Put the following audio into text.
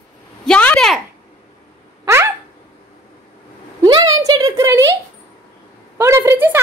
யார என்ன நினைச்சிட்டு இருக்கிற நீ? உன ஃப்ரிட்ஜ்.